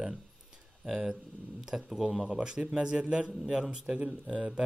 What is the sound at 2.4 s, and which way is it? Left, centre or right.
Speech, right.